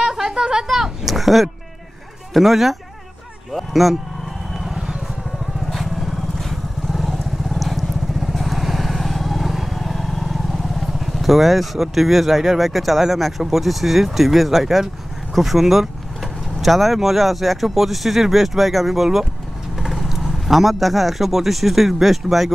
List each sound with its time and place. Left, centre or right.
0.0 s a sound: centre
0.7 s a sound: centre
2.3 s speech: centre
4.6 s vehicle: centre
5.7 s vehicle: centre
15.3 s speech: centre